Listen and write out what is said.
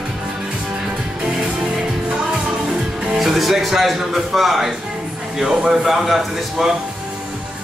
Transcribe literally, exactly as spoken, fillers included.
So this is exercise number five. You're homeward bound after this one.